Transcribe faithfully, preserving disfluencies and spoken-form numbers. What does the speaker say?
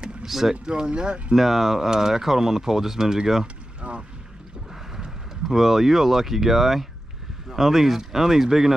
When you throwing that? No, uh, I caught him on the pole just a minute ago. Oh. Well, you a lucky guy. I don't think he's I don't think he's big enough.